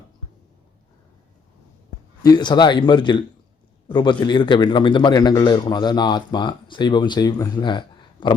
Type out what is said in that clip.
இது சதா இமர்ஜில் ரூபத்தில் இருக்க வேண்டும். நம்ம இந்த மாதிரி எண்ணங்களில் இருக்கணும். அதாவது நான் ஆத்மா, செய்பவன்.